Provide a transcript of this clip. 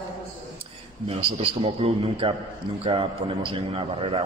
Nosotros como club nunca, nunca ponemos ninguna barrera.